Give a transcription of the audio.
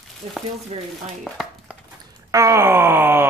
It feels very light. Oh!